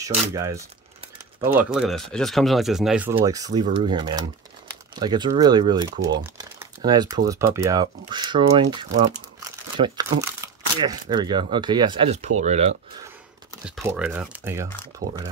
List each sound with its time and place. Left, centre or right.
0.3 s speech: centre
13.7 s speech: centre
15.0 s speech: right